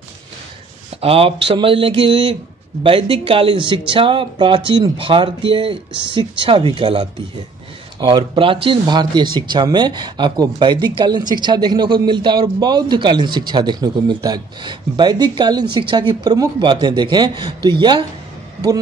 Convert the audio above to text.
आप समझ लें कि वैदिक कालीन शिक्षा प्राचीन भारतीय शिक्षा भी कहलाती है और प्राचीन भारतीय शिक्षा में आपको वैदिक कालीन शिक्षा देखने को मिलता है और बौद्धकालीन शिक्षा देखने को मिलता है। वैदिक कालीन शिक्षा की प्रमुख बातें देखें तो यह